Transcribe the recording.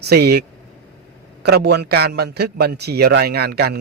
4. กระบวนการบันทึกบัญชีรายงานการ